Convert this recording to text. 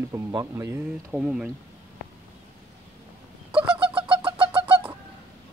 បំបាក់មិនធំមិញ។